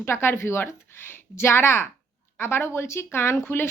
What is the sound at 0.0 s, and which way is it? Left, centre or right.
Speech, left.